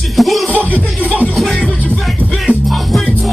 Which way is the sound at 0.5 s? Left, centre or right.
Left.